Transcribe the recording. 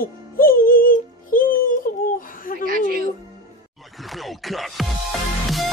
I got you. Like a Hellcat.